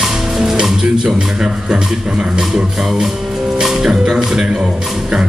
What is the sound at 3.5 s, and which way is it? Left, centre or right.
Music, centre.